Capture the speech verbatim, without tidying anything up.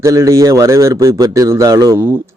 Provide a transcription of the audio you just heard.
மக்களிடையே வரவேற்பை பெற்றிருந்தாலும்.